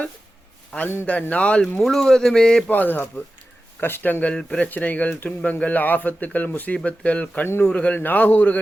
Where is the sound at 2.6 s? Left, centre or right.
Left.